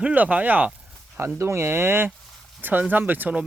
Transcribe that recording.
흘러가야 한 동에 1300, 1500.